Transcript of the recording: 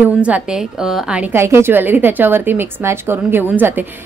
घेऊन जाते आणि काही काही ज्वेलरी त्याच्यावरती मिक्स मॅच करून घेऊन जाते.